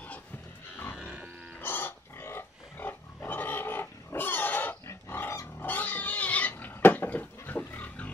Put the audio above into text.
(no speech)